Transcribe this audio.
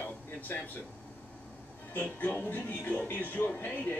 In Samson. The Golden Eagle is your payday.